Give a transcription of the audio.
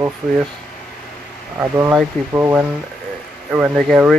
Face. I don't like people when they get rich.